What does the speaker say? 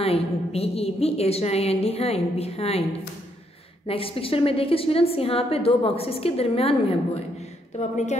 B E B H I N D hind, behind. Next picture में देखिए students, यहाँ पे दो बॉक्सेस के दरमियान में है बॉय, तो आपने क्या